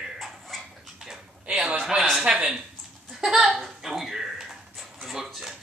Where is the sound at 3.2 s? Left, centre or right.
Centre.